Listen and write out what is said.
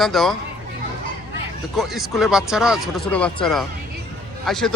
দেওয়া স্কুলের বাচ্চারা, ছোট ছোট বাচ্চারা আইসে।